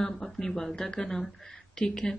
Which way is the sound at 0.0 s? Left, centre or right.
Centre.